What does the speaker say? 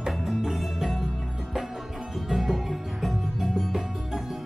(no speech)